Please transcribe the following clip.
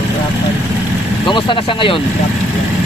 Kumusta na siya ngayon?